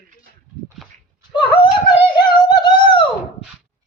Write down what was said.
તો હું કરી છે આવું બધું?